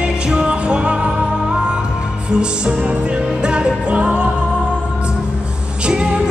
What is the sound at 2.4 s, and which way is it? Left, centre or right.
Music, right.